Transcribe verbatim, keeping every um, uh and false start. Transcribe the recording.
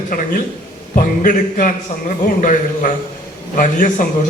ചടങ്ങിൽ പങ്കെടുക്കാൻ സന്ദർഭമുണ്ടായതിലുള്ള വലിയ സന്തോഷം.